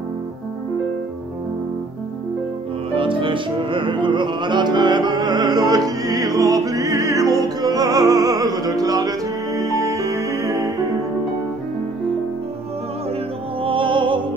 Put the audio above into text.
À la très chère, à la très belle qui remplit mon cœur de clarté.